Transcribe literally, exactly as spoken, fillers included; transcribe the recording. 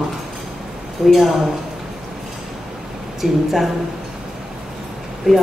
不要紧张。不要。